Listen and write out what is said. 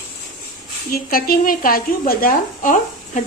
ये कटे हुए काजू, बादाम और